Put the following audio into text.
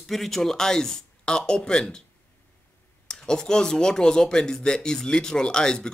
Spiritual eyes are opened. Of course, what was opened is his literal eyes,